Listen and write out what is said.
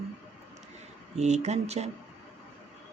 ఏకంచ.